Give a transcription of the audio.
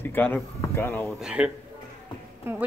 He got up, gone over there. What?